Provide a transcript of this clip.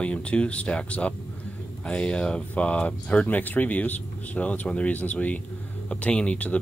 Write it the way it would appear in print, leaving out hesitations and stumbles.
2 stacks up. I have heard mixed reviews, so that's one of the reasons we obtain each of the